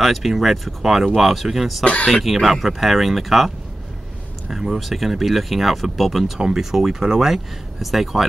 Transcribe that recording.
It's been red for quite a while, so we're going to start thinking about preparing the car. And we're also going to be looking out for Bob and Tom before we pull away, as they quite